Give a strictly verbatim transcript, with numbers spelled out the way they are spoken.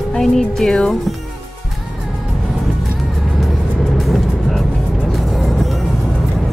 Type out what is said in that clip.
I need to.